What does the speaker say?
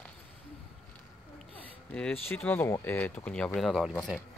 シートなども、特に破れなどありません。